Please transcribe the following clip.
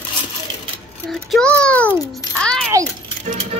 Joe! Ay!